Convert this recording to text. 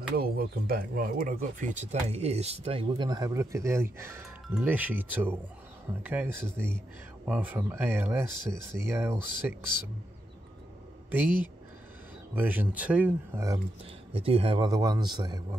Hello, welcome back. Right, what I've got for you today is, today we're going to have a look at the Lishi tool. Okay, this is the one from ALS. It's the Yale 6B version 2. They do have other ones. They have one.